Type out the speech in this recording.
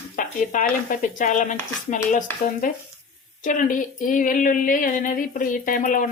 ఈ తాలింపు అయితే చాలా మంచి స్మెల్ వస్తుంది. చూడండి, ఈ వెల్లుల్లి అనేది ఇప్పుడు ఈ టైంలో.